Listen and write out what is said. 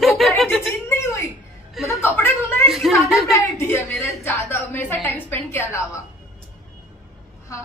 Priority change नहीं हुई, मतलब कपड़े धोना इसकी ज्यादा प्रायोरिटी है मेरे साथ टाइम स्पेंड के अलावा। हाँ।